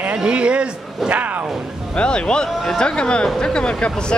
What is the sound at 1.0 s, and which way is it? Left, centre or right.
Speech, right.